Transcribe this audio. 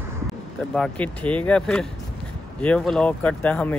तो बाकी ठीक है, फिर ये व्लॉग करते हैं हम।